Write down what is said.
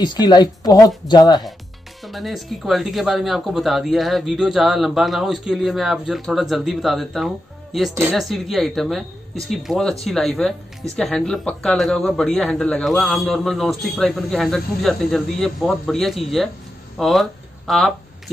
इसकी लाइफ बहुत ज़्यादा है। तो मैंने इसकी क्वालिटी के बारे में आपको बता दिया है। वीडियो ज़्यादा लंबा ना हो इसके लिए मैं आप थोड़ा जल्दी बता देता हूँ। ये स्टेनलेस स्टील की आइटम है, इसकी बहुत अच्छी लाइफ है। इसका हैंडल पक्का लगा हुआ, बढ़िया हैंडल लगा हुआ। आम normal non stick fry pan के हैंडल टूट जाते हैं जल्दी, ये बहुत बढ़िया चीज़ है। और आप